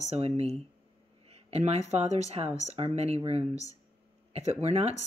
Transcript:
Also in me. In my Father's house are many rooms. If it were not